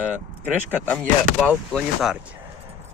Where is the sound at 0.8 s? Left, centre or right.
Centre.